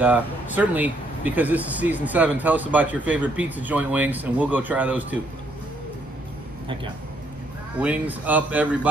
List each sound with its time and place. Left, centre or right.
0.0 s speech: centre
7.8 s speech: centre